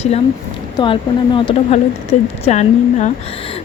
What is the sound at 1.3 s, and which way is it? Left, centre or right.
Speech, centre.